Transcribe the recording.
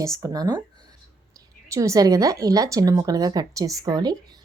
చేసుకున్నాను. చూసారు కదా, ఇలా చిన్న ముక్కలుగా కట్ చేసుకోవాలి.